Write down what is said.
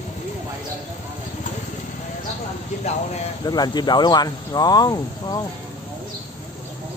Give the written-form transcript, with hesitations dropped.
Đất lành chim đậu nè. Đất lành chim đậu đúng không anh? Ngon, ngon.